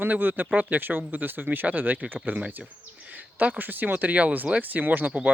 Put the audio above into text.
Вони будуть не проти, якщо ви будете суміщати декілька предметів. Також усі матеріали з лекції можна побачити.